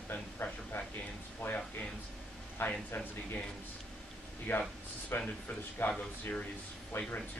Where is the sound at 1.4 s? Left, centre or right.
Left.